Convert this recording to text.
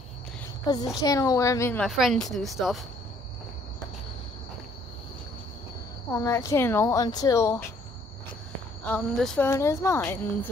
Because the channel where me and my friends do stuff on that channel until this phone is mine.